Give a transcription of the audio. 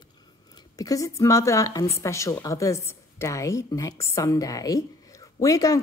Because it's Mother and Special Others Day next Sunday, we're going